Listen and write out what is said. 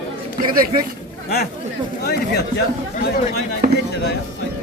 Ne kadar ekmek? Ha? Aynı fiyat ya. Aynı 50 lira ya. Aynı.